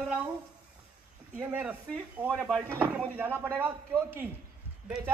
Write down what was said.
रहा हूँ। ये मैं रस्सी और बाल्टी लेके मुझे जाना पड़ेगा, क्योंकि बेचारा।